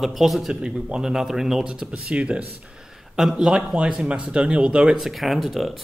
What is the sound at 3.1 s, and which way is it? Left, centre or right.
Speech, centre.